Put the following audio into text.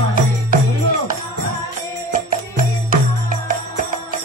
Hare.